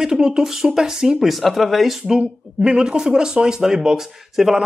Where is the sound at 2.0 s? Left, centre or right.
Centre.